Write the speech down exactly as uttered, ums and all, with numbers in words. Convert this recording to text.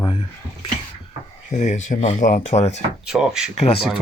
Banyo. Şöyle geçelim, manzara, tuvalet. Çok şık. Klasik.